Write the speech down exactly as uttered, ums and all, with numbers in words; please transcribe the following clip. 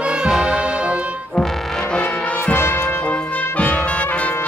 (no speech)